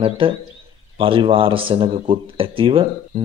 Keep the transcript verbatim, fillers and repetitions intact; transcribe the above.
පරිවාර සෙනගකුත් ඇතිව.